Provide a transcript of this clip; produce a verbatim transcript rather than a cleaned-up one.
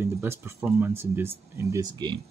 The best performance in this in this game.